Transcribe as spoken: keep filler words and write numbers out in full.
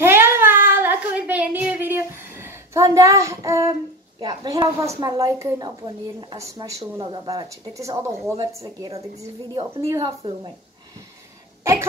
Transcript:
Hey allemaal, welkom weer bij een nieuwe video. Vandaag, um, ja, begin alvast met liken, abonneren en smash gewoon op dat belletje. Dit is al de honderdste keer dat ik deze video opnieuw ga filmen. Ik